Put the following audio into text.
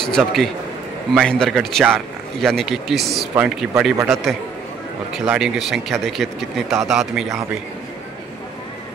जबकि महेंद्रगढ़ 4, यानी कि 21 पॉइंट की बड़ी बढ़त है। और खिलाड़ियों की संख्या देखिए कितनी तादाद में यहाँ पे।